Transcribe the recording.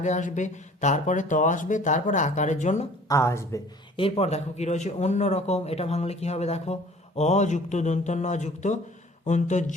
আসবে, তারপরে ত আসবে, তারপরে আকারের জন্য আ আসবে। এরপর দেখো কি রয়েছে অন্যরকম, এটা ভাঙলে কি হবে দেখো, অযুক্ত দন্তন্য যুক্ত অন্তর্য।